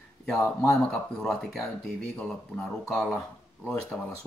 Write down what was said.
Ja maailmankappi hurahti käyntiin viikonloppuna Rukalla loistavalla.